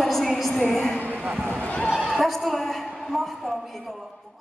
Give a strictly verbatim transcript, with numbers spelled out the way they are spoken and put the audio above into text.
Siistiä. Tästä tulee mahtava viikonloppu.